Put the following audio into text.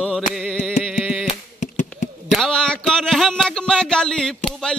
রে। দেওয়া করে মাগমা গালি।